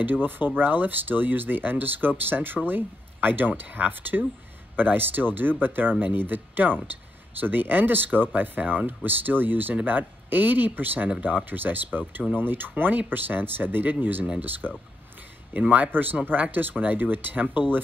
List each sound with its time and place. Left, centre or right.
0.0 s speech: right
11.1 s speech: right
15.5 s speech: right